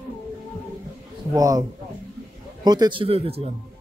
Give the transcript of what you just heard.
Wow, হতে ছিল এসেছি।